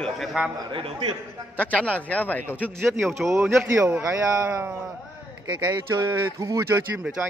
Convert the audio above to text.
Lửa xe than ở đây đầu tiên. Chắc chắn là sẽ phải tổ chức rất nhiều chỗ, rất nhiều cái chơi thú vui chơi chim để cho anh.